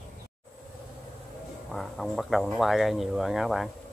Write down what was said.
Ong bắt đầu nó bay ra nhiều rồi nha các bạn.